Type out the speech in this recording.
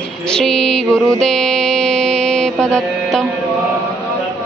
Shri Gurudev Datta.